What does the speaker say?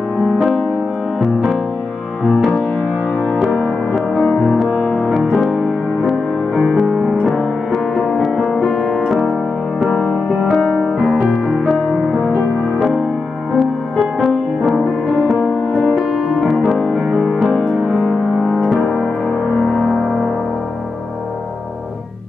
(no speech)